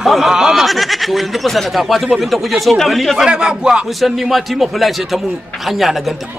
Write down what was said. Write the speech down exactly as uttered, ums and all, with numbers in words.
Ba ma so. To yanzu fa Sanata Fatima Binta kuke so ku gani? Kwarai ba kuwa. Kun san ni ma Tima Fulani ce ta mun hanya na ganta fa.